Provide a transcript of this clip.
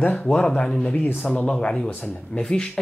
ده ورد عن النبي صلى الله عليه وسلم، مفيش.